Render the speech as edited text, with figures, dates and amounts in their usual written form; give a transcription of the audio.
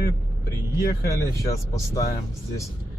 Приехали, сейчас поставим здесь.